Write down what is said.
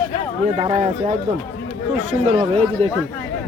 নিয়ে দাঁড়ায় আছে একদম খুব সুন্দরভাবে। এই যে দেখুন।